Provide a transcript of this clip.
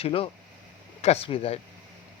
ছিল কাশ্মীর।